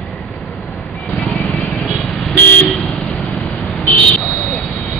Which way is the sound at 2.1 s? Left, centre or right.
Centre.